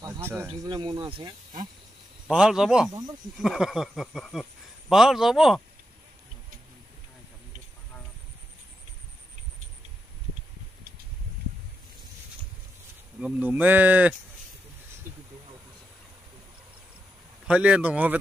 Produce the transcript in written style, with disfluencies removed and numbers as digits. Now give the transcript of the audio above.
Acha. Uthibole mon ase. Pahar jabo? Pahar jabo? Ngam nu me. Phai le tong ho.